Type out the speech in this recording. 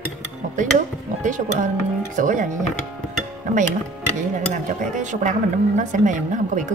Một tí nước, một tí sô cô la sữa vào vậy nha, nó mềm á, vậy là làm cho cái sô cô la của mình nó sẽ mềm, nó không có bị cứng.